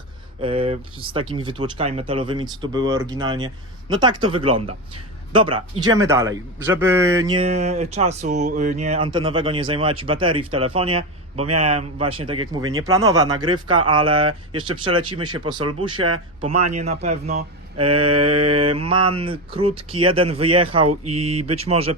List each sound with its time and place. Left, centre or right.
0.4 s speech: centre